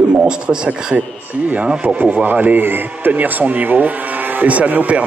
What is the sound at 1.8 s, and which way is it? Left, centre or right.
A man's voice, right.